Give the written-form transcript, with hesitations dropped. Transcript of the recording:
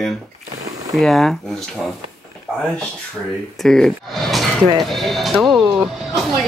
Yeah. This is time. Ice tree. Dude. Do it. Oh. Oh my.